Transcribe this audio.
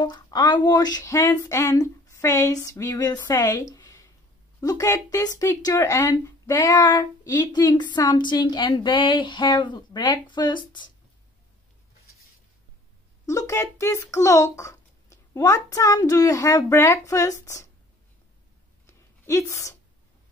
I wash hands and face, we will say. Look at this picture and they are eating something and they have breakfast. Look at this clock. What time do you have breakfast? It's